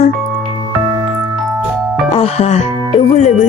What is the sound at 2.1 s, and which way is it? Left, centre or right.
Music, left.